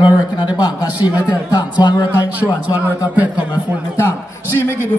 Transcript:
Working at the bank, I see me tell thanks. One work insurance, one work a pet, come and full me tank. See me give the